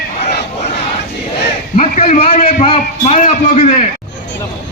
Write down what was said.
மக்கள் வாழ்வை வாழ போகுது.